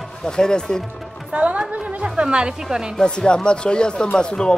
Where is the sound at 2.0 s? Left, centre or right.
Centre.